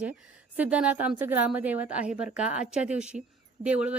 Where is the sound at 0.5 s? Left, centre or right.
Centre.